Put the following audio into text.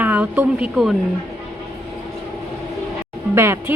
าวตุ้มพิกุล แบบที่